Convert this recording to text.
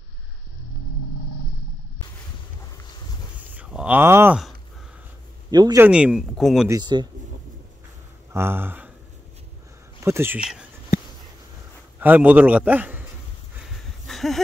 아, 요국장님 공 어디 있어요? 아, 퍼트 주시오. 아, 못 올라갔다?